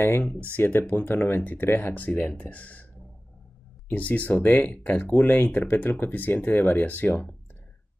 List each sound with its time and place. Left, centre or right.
0.0 s speech: left
3.9 s speech: left
5.5 s speech: left